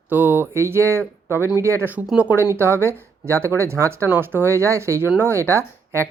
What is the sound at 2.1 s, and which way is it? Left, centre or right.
Speech, centre.